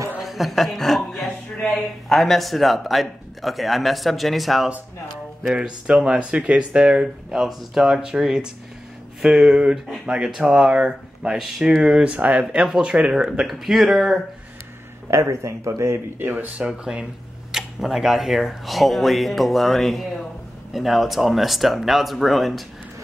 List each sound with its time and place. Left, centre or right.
0.2 s a woman's voice: centre
5.5 s speech: centre
11.3 s a man's voice: centre
11.8 s speech: centre
13.5 s a man's voice: centre
15.0 s speech: right
16.2 s speech: right
16.6 s a man's voice: centre